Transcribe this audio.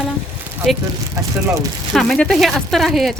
एक अस्तर लावू. हां, म्हणजे आता हे अस्तर आहे.